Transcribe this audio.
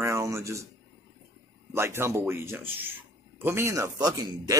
Around on the just like tumbleweeds. You know, put me in the fucking